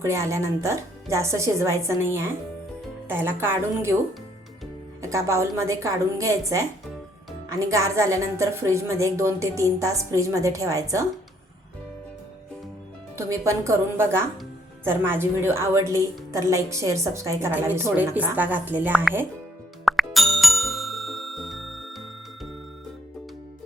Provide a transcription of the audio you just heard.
उकळी आल्यानंतर जास्त शिजवायचं नाही आहे, त्याला काढून घेऊ. एका बाउलमध्ये काढून घ्यायचं आहे आणि गार झाल्यानंतर फ्रीजमध्ये एक 2 ते 3 तास फ्रीजमध्ये ठेवायचं. तुम्ही पण करून बघा. जर माझी व्हिडिओ आवडली तर like, share, subscribe करायला मी थोडे पिस्ता घातलेले आहेत.